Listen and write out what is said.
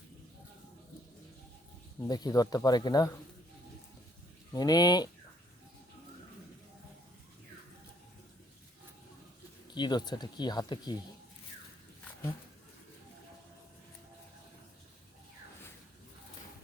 দেখি ধরতে পারে কিনা। মিনি কি ধরছে এটা? কি হাতে কি? হ্যাঁ?